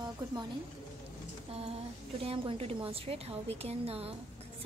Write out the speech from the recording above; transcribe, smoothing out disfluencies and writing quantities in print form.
Good morning. Today I am going to demonstrate how we can